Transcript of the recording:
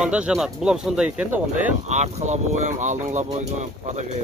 Жанады. Бұл сондай екен да онда, иә? Артқы лобовой, алдыңғы лобовой, подогрев.